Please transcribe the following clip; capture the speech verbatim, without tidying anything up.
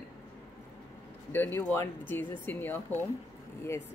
Don't you want Jesus in your home? Yes.